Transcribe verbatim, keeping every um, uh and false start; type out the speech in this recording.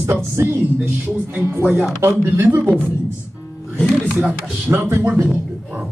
Start seeing des choses incroyables. Unbelievable things. Rien ne sera caché. Nothing will be hidden. Wow.